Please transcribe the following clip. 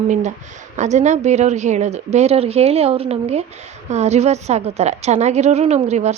ನಮ್ಮಿಂದ ಅದನ್ನು ಬೇರೆಯವ್ರಿಗೆ ಹೇಳೋದು, ಬೇರೆಯವ್ರಿಗೆ ಹೇಳಿ ಅವರು ನಮಗೆ ರಿವರ್ಸ್ ಆಗೋ ಥರ, ಚೆನ್ನಾಗಿರೋರು ನಮ್ಗೆ ರಿವರ್ಸ್.